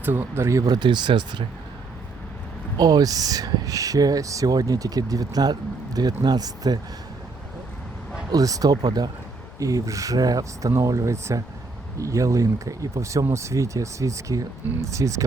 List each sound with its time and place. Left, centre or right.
0.0 s speech: right
0.6 s speech: right
2.7 s speech: right
8.3 s speech: right
9.6 s speech: right